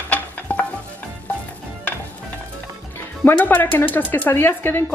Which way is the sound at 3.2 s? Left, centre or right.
Left.